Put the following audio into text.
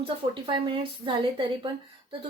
तुमचं 45 मिनिट्स झाले तरी पण, तर.